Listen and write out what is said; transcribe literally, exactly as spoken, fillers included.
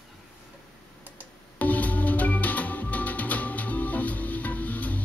(no speech)